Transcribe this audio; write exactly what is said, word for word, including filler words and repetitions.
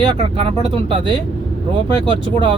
అక్కడ కనపడుతుంటుంది. రూపాయి ఖర్చు కూడా.